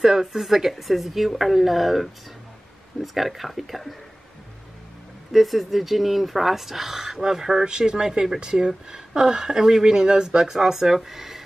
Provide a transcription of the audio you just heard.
So this is like, it says, "You are loved." And it's got a coffee cup. This is the Jeaniene Frost. Oh, I love her. She's my favorite too. Oh, I'm rereading those books also.